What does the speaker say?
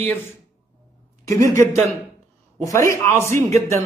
كبير جدا وفريق عظيم جدا.